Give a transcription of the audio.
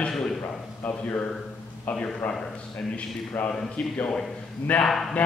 Just really proud of your progress, and you should be proud and keep going. Now.